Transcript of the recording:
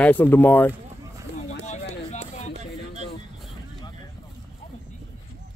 Nice one, Damari. Come on, watch the runner. Make sure you don't go.